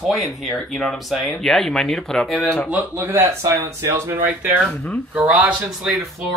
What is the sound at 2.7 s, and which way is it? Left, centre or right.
Speech, right.